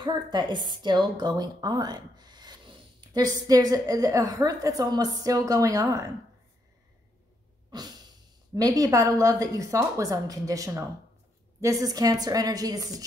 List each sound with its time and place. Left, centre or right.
0.0 s a woman's voice: centre
7.7 s a sound: centre
8.5 s a woman's voice: centre